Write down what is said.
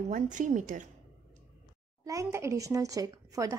13 meter. Applying the additional check for the